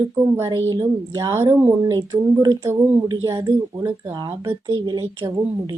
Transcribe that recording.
இருக்கும் வரையிலும் யாரும் உன்னை துன்புறுத்தவும் முடியாது, உனக்கு ஆபத்தை விளைவிக்கவும் முடியாது.